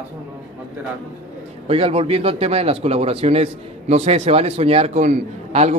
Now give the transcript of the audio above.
No alterarnos. Oiga, volviendo al tema de las colaboraciones, no sé, ¿se vale soñar con algo?